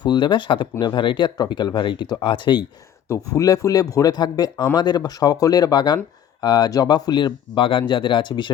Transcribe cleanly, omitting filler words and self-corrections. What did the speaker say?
ফুল দেবে, সাথে পুনে ভ্যারাইটি আর tropical variety তো আছেই। তো ফুলে ফুলে ভরে থাকবে আমাদের সকলের বাগান, জবা ফুলের বাগান যাদের আছে বিশেষ।